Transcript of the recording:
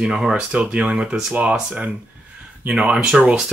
You know, who are still dealing with this loss. And, you know, I'm sure we'll still